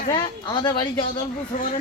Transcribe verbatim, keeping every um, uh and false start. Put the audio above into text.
আমাদের বাড়ি জগদলপুর।